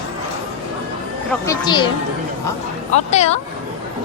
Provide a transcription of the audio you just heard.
그렇겠지. 어때요?